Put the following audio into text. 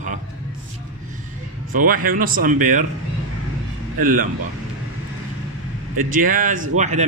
ف1.5 امبير اللمبة. الجهاز 1.